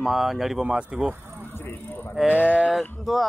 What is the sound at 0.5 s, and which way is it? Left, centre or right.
Speech, centre.